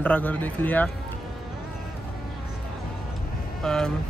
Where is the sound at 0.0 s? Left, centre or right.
Centre.